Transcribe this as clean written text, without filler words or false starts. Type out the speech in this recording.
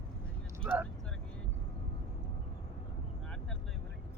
சரிங்க, மீன் பிடிச்சி வரக்கு. நான் அடுத்த இடத்துல போய் போகிறேன்.